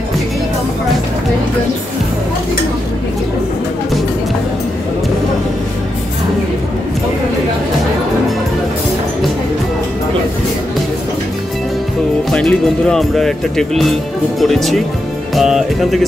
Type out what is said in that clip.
তো ফাইনালি বন্ধুরা, আমরা একটা টেবিল বুক করেছি। এখান থেকে।